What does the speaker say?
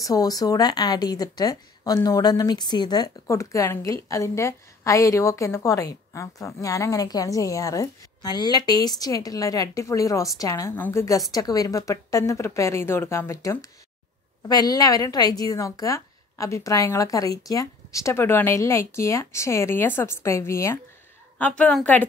സോസുകൂടെ add ചെയ്തിട്ട് ഒന്നുകൂടെ ഒന്ന് മിക്സ് ചെയ്ത് കൊടുക്കുകയാണെങ്കിൽ അതിന്റെ ആ എരിവൊക്കെ ഒന്ന് കുറയും. അപ്പം ഞാനങ്ങനെയൊക്കെയാണ് ചെയ്യാറ്. നല്ല ടേസ്റ്റി ആയിട്ടുള്ള ഒരു അടിപൊളി റോസ്റ്റാണ്. നമുക്ക് ഗസ്റ്റൊക്കെ വരുമ്പോൾ പെട്ടെന്ന് പ്രിപ്പയർ ചെയ്ത് കൊടുക്കാൻ പറ്റും. അപ്പോൾ എല്ലാവരും ട്രൈ ചെയ്ത് നോക്കുക, അഭിപ്രായങ്ങളൊക്കെ അറിയിക്കുക. ഇഷ്ടപ്പെടുവാണെങ്കിൽ ലൈക്ക് ചെയ്യുക, ഷെയർ ചെയ്യുക, സബ്സ്ക്രൈബ് ചെയ്യുക. അപ്പോൾ നമുക്ക് അടുത്ത